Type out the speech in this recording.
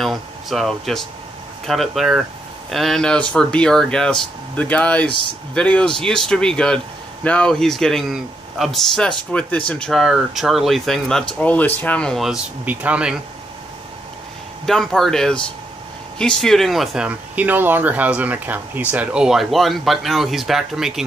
So just cut it there. And as for BRGuest, the guy's videos used to be good. Now he's getting obsessed with this entire Charlie thing. That's all his channel is becoming. Dumb part is, he's feuding with him. He no longer has an account. He said, oh, I won, but now he's back to making